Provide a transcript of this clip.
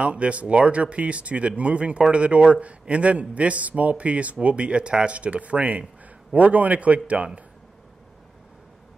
Mount this larger piece to the moving part of the door, and then this small piece will be attached to the frame. We're going to click done.